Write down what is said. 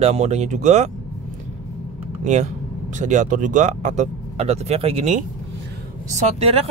Ada modenya juga. Nih ya, bisa diatur juga atau adaptifnya kayak gini. Setirnya.